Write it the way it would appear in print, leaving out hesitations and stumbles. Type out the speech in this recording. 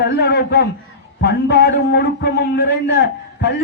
நல்ல நோக்கம் பண்பாடும் ஒழுக்கமும் நிறைந்த கல்வி.